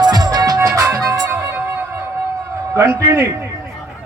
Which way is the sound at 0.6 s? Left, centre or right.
Right.